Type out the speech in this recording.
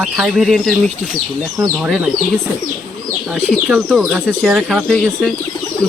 থাই ভেরিয়েন্টের মিষ্টি তেঁতুল এখনো ধরে নাই, ঠিক আছে। আর শীতকাল তো গাছের চেহারা খারাপ হয়ে গেছে। তো।